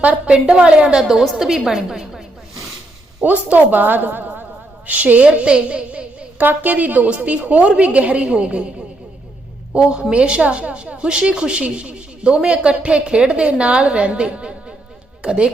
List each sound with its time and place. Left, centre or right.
0.0 s a woman's voice: centre
3.2 s a woman's voice: right
6.4 s a woman's voice: right
9.7 s a woman's voice: centre